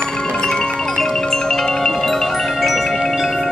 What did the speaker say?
(no speech)